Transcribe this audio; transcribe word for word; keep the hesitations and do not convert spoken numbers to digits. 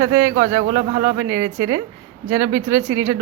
সাথে গজাগুলো ভালোভাবে নেড়ে চেড়ে যেন ভিতরে চিনিটা।